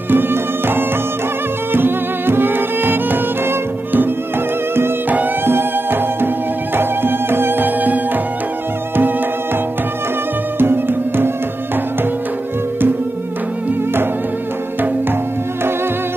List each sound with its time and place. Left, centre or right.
0.1 s music: right
5.1 s music: right
10.6 s music: right